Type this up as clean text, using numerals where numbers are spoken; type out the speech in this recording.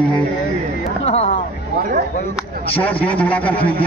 Short गेंद उड़ाकर खेल दिया।